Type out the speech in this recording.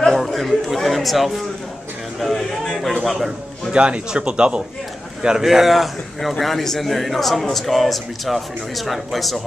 More within himself and played a lot better. And Gani, triple double. Got to be happy. You know, Gani's in there. You know, some of those calls would be tough. You know, he's trying to play so hard.